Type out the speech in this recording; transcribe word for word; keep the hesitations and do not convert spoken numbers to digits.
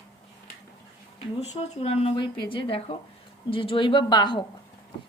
দুশো চুরানব্বই পেজে দেখো যে জৈব বাহক।